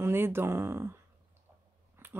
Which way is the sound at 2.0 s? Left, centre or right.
Right.